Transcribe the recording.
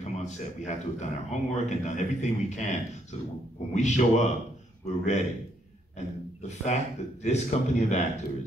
Come on set, we have to have done our homework and done everything we can so that when we show up, we're ready. And the fact that this company of actors